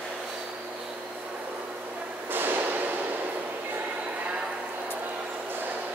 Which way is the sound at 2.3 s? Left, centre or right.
Right.